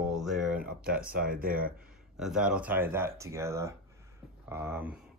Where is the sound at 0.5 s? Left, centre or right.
Right.